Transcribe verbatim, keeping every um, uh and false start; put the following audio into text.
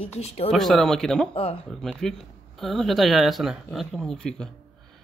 E que estourou. Pode estourar uma aqui na mão? Ó. Como é que fica? Ah, não, já tá já essa, né? Olha como que fica.